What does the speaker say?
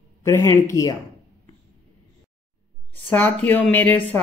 ग्रहण किया। साथियों, मेरे साथ।